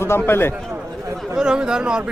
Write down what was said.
দাম পাইলে? ওরকমই ধরেন।